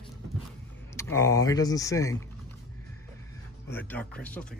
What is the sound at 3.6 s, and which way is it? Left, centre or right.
Speech, centre.